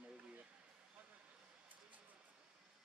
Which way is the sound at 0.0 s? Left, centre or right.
Right.